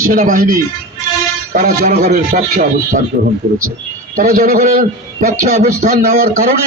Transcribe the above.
সেনাবাহিনী তারা জনগণের পক্ষে অবস্থান গ্রহণ করেছে। তারা জনগণের পক্ষে অবস্থান নেওয়ার কারণে।